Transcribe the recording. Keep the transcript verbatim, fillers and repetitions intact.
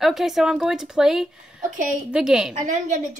Okay, so I'm going to play Okay, the game. and I'm gonna.